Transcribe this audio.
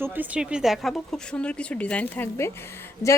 2 piece 3 piece দেখাবো, খুব সুন্দর কিছু ডিজাইন থাকবে। যারা